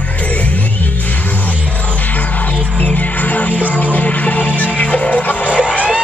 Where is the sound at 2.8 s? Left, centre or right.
Left.